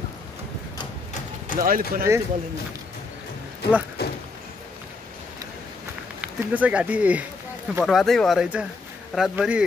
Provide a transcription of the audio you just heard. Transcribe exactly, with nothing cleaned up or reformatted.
ल अहिले फोन आउँछ बल्ल। ल तिम्रो चाहिँ घाँटी बर्बादै भएर रहेछ रातभरि।